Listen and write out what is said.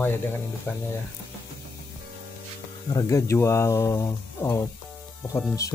Ya dengan indukannya ya. Harga jual pohon.